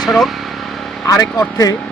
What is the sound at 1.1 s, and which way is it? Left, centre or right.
Speech, left.